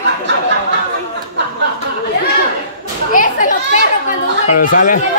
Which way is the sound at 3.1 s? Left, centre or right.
Left.